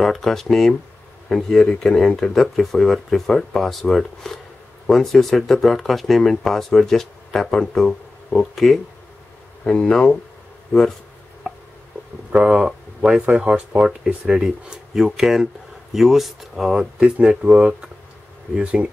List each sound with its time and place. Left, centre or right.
0.0 s speech: centre
9.7 s speech: centre
12.3 s speech: centre